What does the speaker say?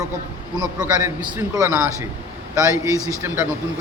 কোনো প্রকারের বিশৃঙ্খলা না আসে, তাই এই সিস্টেমটা নতুন।